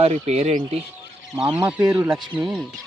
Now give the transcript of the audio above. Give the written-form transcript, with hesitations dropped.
వారి పేరేంటి? మా అమ్మ పేరు లక్ష్మి.